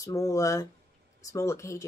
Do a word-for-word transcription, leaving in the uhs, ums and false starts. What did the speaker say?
Smaller, smaller cages.